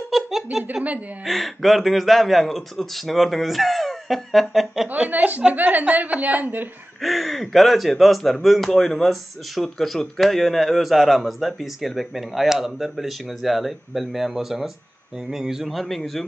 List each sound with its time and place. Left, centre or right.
0.1 s a sound: centre
1.2 s speech: centre
4.8 s a woman's voice: right
7.0 s speech: centre